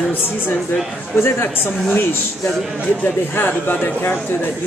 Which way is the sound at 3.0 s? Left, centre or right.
Left.